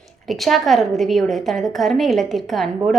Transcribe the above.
ரிக்ஷாக்காரர் உதவியோடு தனது கருணை இல்லத்திற்கு அன்போடு.